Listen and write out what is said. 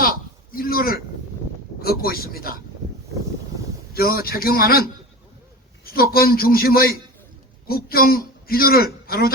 일로를 걷고 있습니다. 저 최경환은 수도권 중심의 국정 기조를 바로.